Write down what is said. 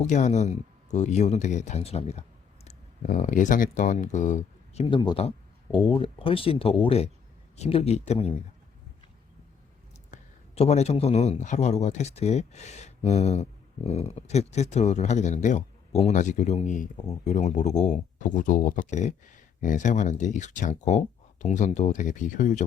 포기하는 그 이유는 되게 단순합니다. 예상했던 그 힘듦보다 훨씬 더 오래 힘들기 때문입니다. 초반에 청소는 하루하루가 테스트를 하게 되는데요. 몸은 아직 요령을 모르고 도구도 어떻게 사용하는지 익숙치 않고 동선도 되게 비효율적.